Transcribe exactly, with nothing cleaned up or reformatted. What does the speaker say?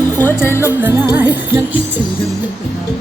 หัวใจล่มละลาย ยังคิดถึงเธอเหมือนแต่ก่อน